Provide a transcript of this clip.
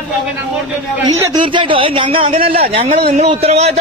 ഇല്ല, തീർച്ചയായിട്ടും അത് ഞങ്ങൾ അങ്ങനല്ല, ഞങ്ങൾ നിങ്ങൾ ഉത്തരവാദിത്തം.